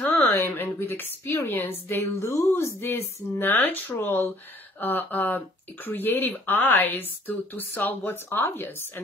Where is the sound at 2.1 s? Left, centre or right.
Left.